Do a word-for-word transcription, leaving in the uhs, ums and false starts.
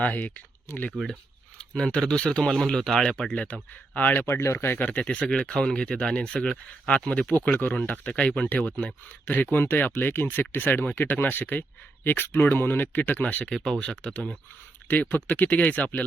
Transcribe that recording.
आहे एक लिक्विड. नंतर दुसरं तुम्हाला म्हणलं होतं आळ्या पडल्या, तर आळ्या पडल्यावर काय करते, ते सगळे खाऊन घेते दाणे आणि सगळं आतमध्ये पोकळ करून टाकतं, काही पण ठेवत नाही. तर हे कोणतंही आपलं एक इन्सेक्टिसाईड मग कीटकनाशक आहे, एक्सप्लोड म्हणून एक कीटकनाशक आहे, पाहू शकता तुम्ही. ते फक्त किती घ्यायचं आपल्याला?